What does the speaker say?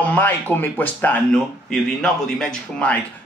Mai come quest'anno il rinnovo di Magic Mike.